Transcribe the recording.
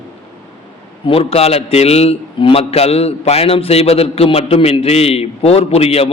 முற்காலத்தில் மக்கள் பயணம் செய்வதற்கு மட்டுமின்றி போர் புரியவும்.